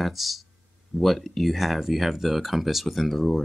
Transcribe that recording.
That's what you have. You have the compass within the ruler.